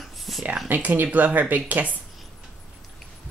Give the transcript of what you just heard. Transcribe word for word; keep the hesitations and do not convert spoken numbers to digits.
Yeah, and can you blow her a big kiss?